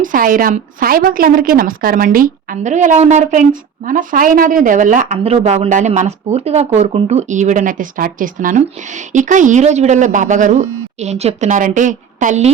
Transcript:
సాయిరామ్. సాయి భక్తులందరికీ నమస్కారం అండి. అందరూ ఎలా ఉన్నారు ఫ్రెండ్స్? మన సాయినాథుని దయవల్ల అందరూ బాగుండాలని మనస్ఫూర్తిగా కోరుకుంటూ ఈ వీడియోనైతే స్టార్ట్ చేస్తున్నాను. ఇక ఈ రోజు వీడియోలో బాబాగారు ఏం చెప్తున్నారంటే, తల్లి,